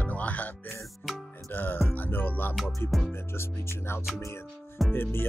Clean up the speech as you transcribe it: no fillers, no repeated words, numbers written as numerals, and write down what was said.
I know I have been, and I know a lot more people have been just reaching out to me and hitting me